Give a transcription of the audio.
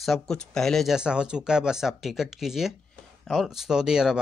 सब कुछ पहले जैसा हो चुका है, बस आप टिकट कीजिए और सऊदी अरब।